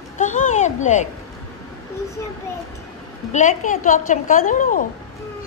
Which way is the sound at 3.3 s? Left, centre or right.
Left.